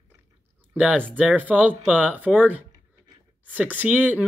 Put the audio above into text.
That's their fault, but Ford succeeded.